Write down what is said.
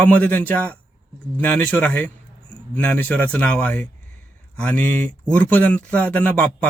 मध्ये त्यांच्या ज्ञानेश्वर आहे, ज्ञानेश्वराचं नाव आहे आणि उर्फ त्यांना बाप्पा.